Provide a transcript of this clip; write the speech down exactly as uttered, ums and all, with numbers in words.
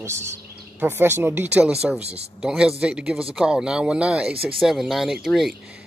Professional detailing services. Don't hesitate to give us a call, nine one nine, eight six seven, nine eight three eight.